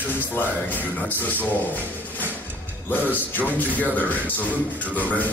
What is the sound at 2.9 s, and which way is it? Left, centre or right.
Speech, left.